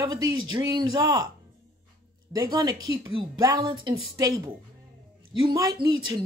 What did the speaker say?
Whatever these dreams are, they're going to keep you balanced and stable. You might need to